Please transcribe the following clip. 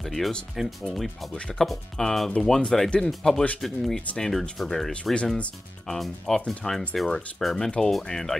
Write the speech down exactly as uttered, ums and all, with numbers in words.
Videos and only published a couple. Uh, the ones that I didn't publish didn't meet standards for various reasons. Um, oftentimes they were experimental and I